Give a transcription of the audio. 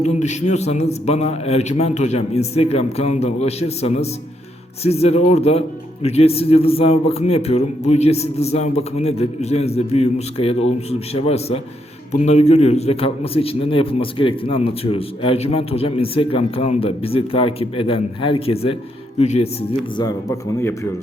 Olduğunu düşünüyorsanız bana Ercüment Hocam Instagram kanalından ulaşırsanız sizlere orada ücretsiz yıldızname bakımı yapıyorum. Bu ücretsiz yıldızname bakımı nedir? Üzerinizde büyü, muska ya da olumsuz bir şey varsa bunları görüyoruz ve kalkması için de ne yapılması gerektiğini anlatıyoruz. Ercüment Hocam Instagram kanalında bizi takip eden herkese ücretsiz yıldızname bakımını yapıyoruz.